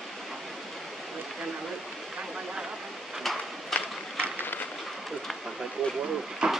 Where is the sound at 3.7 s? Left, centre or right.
Centre.